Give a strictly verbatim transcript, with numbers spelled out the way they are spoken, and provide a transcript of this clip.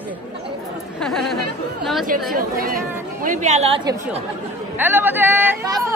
नमस्ते। हेलो बजे।